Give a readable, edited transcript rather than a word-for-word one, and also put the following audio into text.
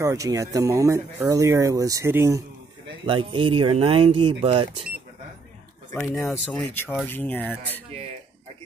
Charging at the moment. Earlier it was hitting like 80 or 90, but right now it's only charging at